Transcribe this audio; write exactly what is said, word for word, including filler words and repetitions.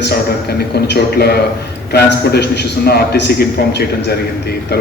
రావడానికి కానీ, కొన్ని చోట్ల ట్రాన్స్పోర్టేషన్ ఇష్యూస్ ఉన్న ఆర్టీసీకి ఇన్ఫార్మ్ చేయడం జరిగింది. తర్వాత.